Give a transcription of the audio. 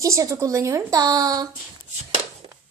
Tişörtü kullanıyorum da.